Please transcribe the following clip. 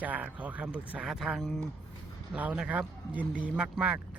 จะขอคำปรึกษาทาง เรานะครับ ยินดีมาก ๆ